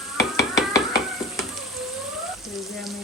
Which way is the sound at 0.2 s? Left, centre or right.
Centre.